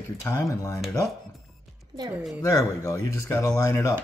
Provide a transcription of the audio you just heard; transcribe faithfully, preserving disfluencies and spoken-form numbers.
Take your time and line it up. There we go. There we go. You just gotta line it up.